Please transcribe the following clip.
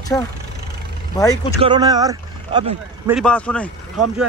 अच्छा भाई कुछ करो ना यार, अब मेरी बात सुने, हम जो है।